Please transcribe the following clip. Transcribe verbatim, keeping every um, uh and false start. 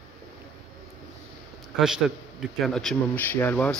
Kaçta dükkan açılmamış yer var.